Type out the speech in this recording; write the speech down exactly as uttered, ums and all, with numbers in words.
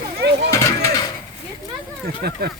Yetmez mi?